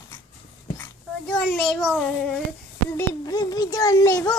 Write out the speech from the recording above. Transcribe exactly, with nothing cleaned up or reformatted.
Doon may bone. Doon may bone.